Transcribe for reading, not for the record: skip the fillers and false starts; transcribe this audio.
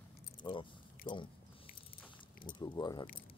O, tą muszę uważać.